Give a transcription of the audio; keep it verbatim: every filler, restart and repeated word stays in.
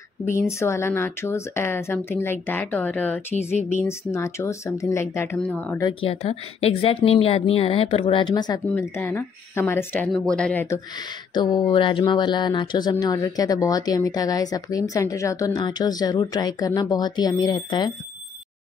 Beans वाला nachos something like that और cheesy beans nachos something like that हमने order किया था। एग्जैक्ट नेम याद नहीं आ रहा है, पर वो राजमा साथ में मिलता है ना हमारे स्टाइल में बोला जाए तो तो वो राजमा वाला नाचोस हमने ऑर्डर किया था, बहुत ही यमी था गाइस। आप क्रीम सेंटर जाओ तो नाचोस ज़रूर ट्राई करना, बहुत ही यमी रहता है।